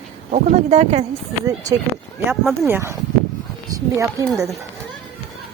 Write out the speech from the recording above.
Okula giderken hiç size çekim yapmadım ya. Şimdi yapayım dedim.